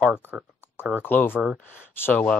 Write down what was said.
Parker Clover. So